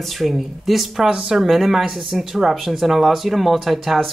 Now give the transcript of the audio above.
Streaming. This processor minimizes interruptions and allows you to multitask.